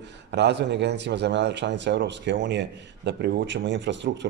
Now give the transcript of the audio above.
Razvojnim agencijama zemalja članica Europske unije da privučemo infrastrukturne.